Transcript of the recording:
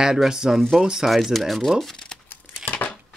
Addresses on both sides of the envelope.